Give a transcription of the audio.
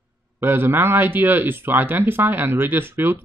where the main idea is to identify and redistribute